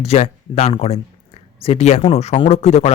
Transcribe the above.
গির্জায় দান করেন। সেটি এখনও সংরক্ষিত করা।